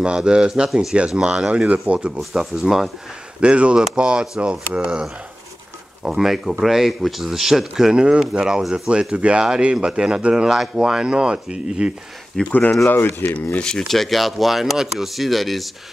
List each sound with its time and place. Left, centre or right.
0.0 s speech: centre
2.1 s speech: centre
3.3 s speech: centre
6.0 s speech: centre
12.4 s speech: left
12.8 s speech: left
13.6 s speech: centre
13.8 s speech: centre